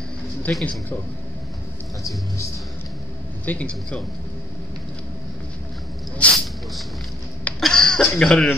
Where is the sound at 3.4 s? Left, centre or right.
Centre.